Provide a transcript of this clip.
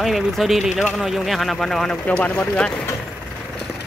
Kami bisa di lewat keunoe yong ni hana pandai, hana coba baru kan.